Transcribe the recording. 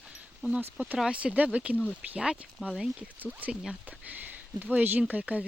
У нас по трасі, де викинули 5 маленьких цуценят. Двоє жінка, яка їх